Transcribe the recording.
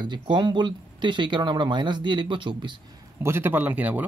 লাগছে, কম বলতে সেই কারণে আমরা মাইনাস দিয়ে লিখবো 24। বোঝাতে পারলাম কিনা বলো?